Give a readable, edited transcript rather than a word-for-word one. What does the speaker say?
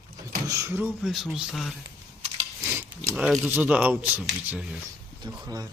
To śruby są stare. Ale to co do aut, co widzę, jest. Do cholery.